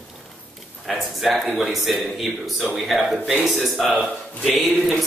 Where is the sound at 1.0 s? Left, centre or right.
Centre.